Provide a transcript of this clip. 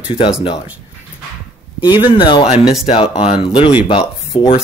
$2,000. Even though I missed out on literally about 4